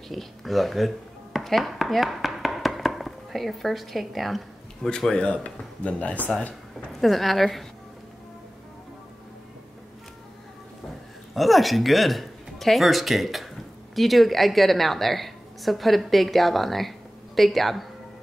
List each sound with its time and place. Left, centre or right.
0.1 s speech: centre
4.8 s speech: centre; by 6.3 s left
7.0 s a woman's voice: centre
11.3 s a woman's voice: centre